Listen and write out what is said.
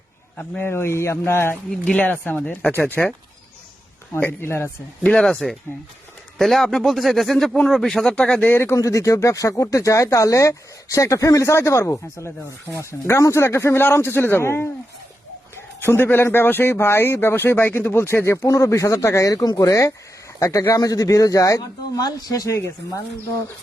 আপনার ওই আমরা ডিলার আছে আমাদের। আচ্ছা আচ্ছা, আমাদের ডিলার আছে। ডিলার আছে। হ্যাঁ। তাহলে আপনি বলতে চাইতেছেন যে 15-20 হাজার টাকা দিয়ে এরকম যদি কেউ ব্যবসা করতে চায় তাহলে সে একটা ফ্যামিলি চালাইতে পারবো? হ্যাঁ, চলে যাবো, সমস্যা নেই। গ্রাম অঞ্চলে একটা ফ্যামিলি আরামসে চলে যাবো। শুনতে পেলেন ব্যবসায়ী ভাই কিন্তু বলছে যে 15-20 হাজার টাকা এরকম করে একটা গ্রামে যদি বেরো যায়। আমার তো মাল শেষ হয়ে গেছে, মাল তো।